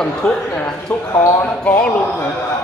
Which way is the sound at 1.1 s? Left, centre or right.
Left.